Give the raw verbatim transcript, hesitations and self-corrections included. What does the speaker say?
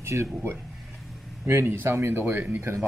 其实不会，因为你上面都会，你可能。